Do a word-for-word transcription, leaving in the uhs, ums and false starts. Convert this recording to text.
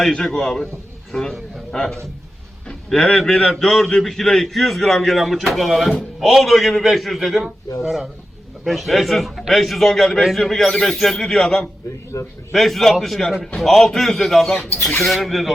Yiyecek o abi. Şunu. Heh. Evet beyler, dördü bir kilo iki yüz gram gelen bu çıplalara. Olduğu gibi beş yüz dedim. Ver abi. beş yüz, beş yüz on geldi, beş yüz yirmi geldi, beş yüz elli diyor adam. beş yüz altmış geldi. altı yüz dedi adam. Bitirelim dedi.